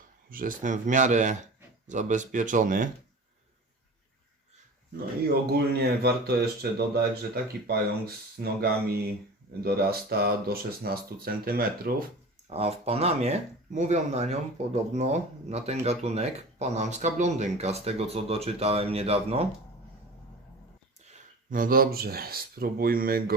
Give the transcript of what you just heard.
Już jestem w miarę zabezpieczony. No i ogólnie warto jeszcze dodać, że taki pająk z nogami dorasta do 16 cm, a w Panamie mówią na nią podobno, na ten gatunek, panamska blondynka, z tego co doczytałem niedawno. No dobrze, spróbujmy go.